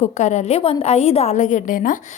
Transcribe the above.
ಕುಕ್ಕರಲ್ಲಿ ಒಂದು 5 ಆಲೂಗೆಡ್ಡೆನ.